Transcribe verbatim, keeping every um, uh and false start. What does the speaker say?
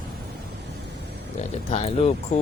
อยากจะถ่ายรูปคู่